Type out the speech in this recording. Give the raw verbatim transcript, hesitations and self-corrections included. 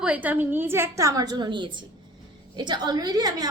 এটা আমি নিজে একটা আমার জন্য নিয়েছি। এটা অলরেডি আমি।